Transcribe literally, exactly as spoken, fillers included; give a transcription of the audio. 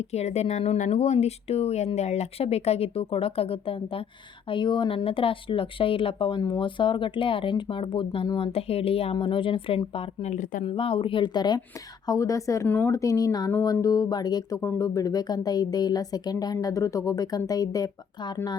ಕೇಳಿದೆ ನಾನು, ನನಗೂ ಒಂದಿಷ್ಟು ಒಂದು ಎರಡು ಲಕ್ಷ ಬೇಕಾಗಿತ್ತು, ಕೊಡೋಕ್ಕಾಗುತ್ತಾ ಅಂತ. ಅಯ್ಯೋ, ನನ್ನ ಹತ್ರ ಅಷ್ಟು ಲಕ್ಷ ಇಲ್ಲಪ್ಪ, ಒಂದು ಮೂವತ್ತು ಸಾವಿರಗಟ್ಟಲೆ ಅರೇಂಜ್ ಮಾಡ್ಬೋದು ನಾನು ಅಂತ ಹೇಳಿ ಆ ಮನೋಜನ ಫ್ರೆಂಡ್ ಪಾರ್ಕ್ನಲ್ಲಿ ಇರ್ತಾನಲ್ವ, ಅವ್ರು ಹೇಳ್ತಾರೆ. ಹೌದಾ ಸರ್, ನೋಡ್ತೀನಿ, ನಾನು ಒಂದು ಬಾಡಿಗೆಗೆ ತೊಗೊಂಡು ಬಿಡಬೇಕಂತ ಇದ್ದೆ, ಇಲ್ಲ ಸೆಕೆಂಡ್ ಹ್ಯಾಂಡ್ ಆದರೂ ತೊಗೋಬೇಕಂತ ಇದ್ದೆ ಕಾರ್ನ.